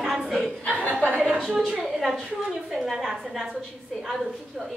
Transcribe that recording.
Can't say it. But in a true Newfoundland accent, that's what she say. I will kick your